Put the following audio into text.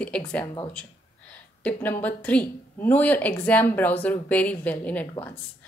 The exam voucher. Tip number 3, know your exam browser very well in advance.